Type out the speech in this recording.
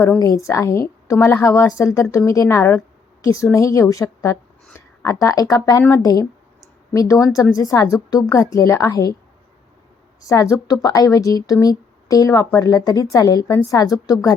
करून घ्यायचं आहे. तुम्हाला हवं असेल तर तुम्ही ते नारळ किसूनही घेऊ शकतात. आता एका पॅनमध्ये मी 2 चमचे साजूक तूप घातलेलं आहे. साजूक तुपाऐवजी तुम्ही तेल वापरलं तरी चालेल, पण साजूक तूप घातलं.